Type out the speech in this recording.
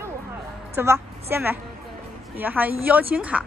走吧，先买。也还邀请卡。